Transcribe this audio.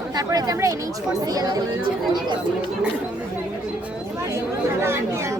তারপর এতে আমরা NH4Cl দেবো।